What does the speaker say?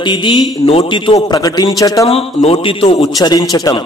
మొదటిది నోటితో ప్రకటించటం, నోటితో ఉచ్చరించటం.